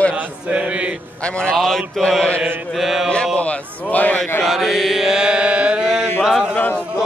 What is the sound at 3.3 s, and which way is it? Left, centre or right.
Speech, left.